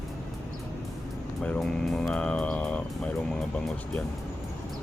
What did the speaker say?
Mayroong mga bangus diyan.